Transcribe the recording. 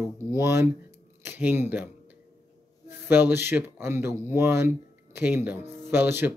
One kingdom. Fellowship under one kingdom. Fellowship.